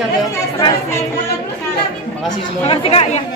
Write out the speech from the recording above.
Makasih. Makasih semua. Makasih, Kak, ya.